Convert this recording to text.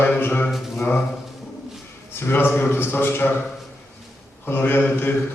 Że na sybirackich uroczystościach honorujemy tych,